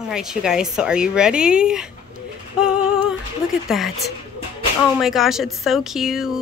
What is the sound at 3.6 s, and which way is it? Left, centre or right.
Speech, centre.